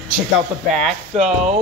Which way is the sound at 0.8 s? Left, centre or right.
Centre.